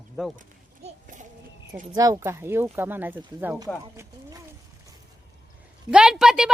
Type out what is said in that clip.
जाऊ का? जाऊ का, येऊ का म्हणायचं तर जाऊ का. गणपती.